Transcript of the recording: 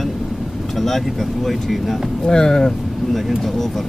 Thalai hi ka hruai thin a. Tunah hian ka over.